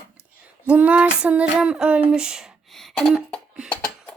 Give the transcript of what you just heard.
Bunlar sanırım ölmüş. Hem.